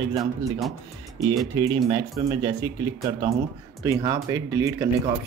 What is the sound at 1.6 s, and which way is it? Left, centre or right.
Speech, centre.